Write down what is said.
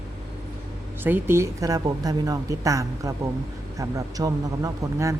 สถิติครับผมถ้าพี่น้องติดตามครับผมทำรับชมนะครับเนาะผลงาน